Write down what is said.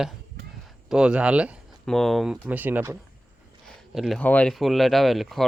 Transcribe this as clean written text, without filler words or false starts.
તો જ હાલે મશીન આપણે. એટલે સવારે ફૂલ લાઇટ આવે એટલે ખડ.